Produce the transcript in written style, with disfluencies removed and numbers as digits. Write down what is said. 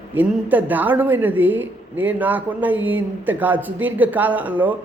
ఇంత దారుణమైనది నేను నాకున్న ఇంత సుదీర్ఘ కాలంలో.